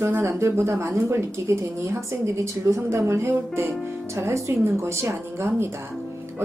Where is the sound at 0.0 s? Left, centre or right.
Right.